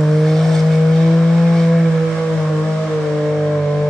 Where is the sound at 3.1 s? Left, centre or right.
Centre.